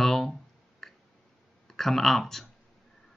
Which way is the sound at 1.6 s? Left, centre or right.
Centre.